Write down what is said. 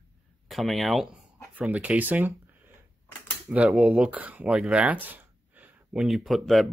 coming out from the casing that will look like that when you put that